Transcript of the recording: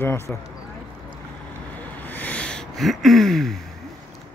Asta.